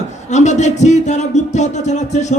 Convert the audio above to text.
আমরা দেখছি তারা গুপ্ত হত্যা চালাচ্ছে।